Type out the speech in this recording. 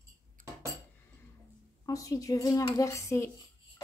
Ensuite, je vais venir verser.